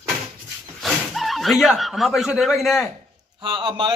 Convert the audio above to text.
भैया, हमारा पैसा देबा कि नहीं? हाँ, अब मांगा।